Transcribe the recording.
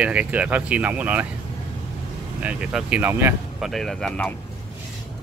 Đây là cái cửa thoát khí nóng của nó này. Đây, cửa thoát khí nóng nhá. Còn đây là dàn nóng.